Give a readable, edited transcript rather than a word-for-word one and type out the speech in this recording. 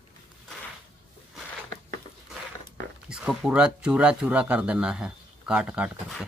इसको पूरा चूरा चूरा कर देना है, काट काट करके।